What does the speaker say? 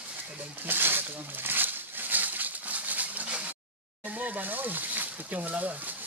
តែដេញឈឺទៅទាំងអស់មកបានអូយទៅចុះឥឡូវ។